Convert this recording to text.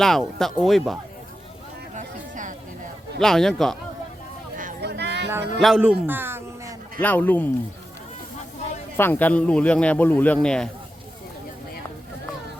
ลาวตะโอยบ่ ลาวหยังเกาะ ลาวลุ่ม ลาวลุ่ม ฟังกันรู้เรื่องแน่บ่รู้เรื่องแน่